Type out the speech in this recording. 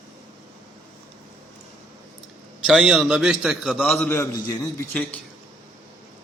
Çayın yanında 5 dakikada hazırlayabileceğiniz bir kek.